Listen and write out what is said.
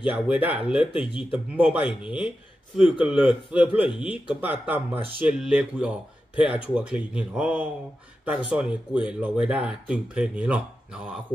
ယၤဝဲဒၣ်လၢတယံာ်တမီၢ်ဘၣ်အံၤန့ၣ် သုးကလၢၤသၢဖျၢၣ်အံၤ ကဘၣ်တၢ်မၤရှဲလဲကွံာ်အီၤ ဖဲအဆိအချ့အံၤန့ၣ်လီၤ. တၢ်ကစီၣ်န့ၣ်ကွဲးလီၤဝဲဒၣ်တုၤဖဲန့ၣ်လီၤ. အဃိ